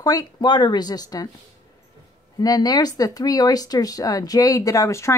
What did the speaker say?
Quite water resistant. And then there's the Three Oysters jade that I was trying.